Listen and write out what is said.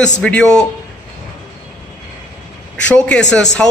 This video showcases how